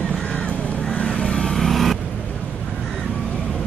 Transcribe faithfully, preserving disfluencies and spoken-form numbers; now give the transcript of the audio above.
(no speech)